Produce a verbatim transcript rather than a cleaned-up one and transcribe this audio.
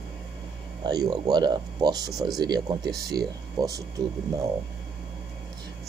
Aí eu agora posso fazer e acontecer, posso tudo. Não.